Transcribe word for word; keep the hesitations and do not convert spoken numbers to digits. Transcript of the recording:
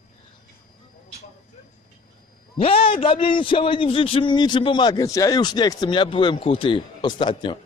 Nie, dla mnie nie trzeba ni w niczym, niczym pomagać. Ja już nie chcę, ja byłem kuty ostatnio.